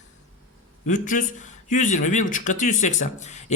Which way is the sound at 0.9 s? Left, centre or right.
Left.